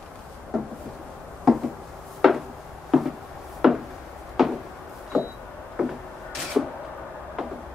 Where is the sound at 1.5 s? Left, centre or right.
Centre.